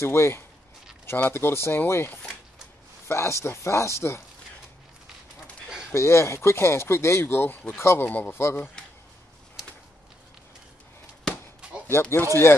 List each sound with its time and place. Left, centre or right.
0.0 s speech: left
5.9 s speech: left
8.1 s speech: left
8.4 s speech: left
11.9 s speech: left